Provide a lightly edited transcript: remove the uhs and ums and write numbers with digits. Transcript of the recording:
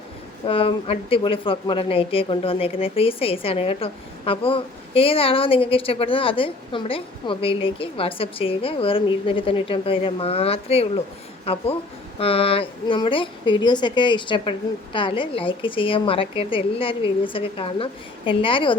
അടിപൊളി frock model നൈറ്റിയെ കൊണ്ടുവന്നേക്കുന്നത്. Free സൈസാണ് കേട്ടോ. അപ്പോൾ ഏതാണോ നിങ്ങൾക്ക് ഇഷ്ടപ്പെടുന്നത് അത് നമ്മുടെ മൊബൈലിലേക്ക് വാട്സപ്പ് ചെയ്യുക. വെറും 299 രൂപ മാത്രമേ ഉള്ളൂ. അപ്പോൾ നമ്മുടെ വീഡിയോസൊക്കെ ഇഷ്ടപ്പെട്ടാൽ ലൈക്ക് ചെയ്യാൻ മറക്കരുത്. എല്ലാവരും വീഡിയോസൊക്കെ കാണണം. എല്ലാവരും.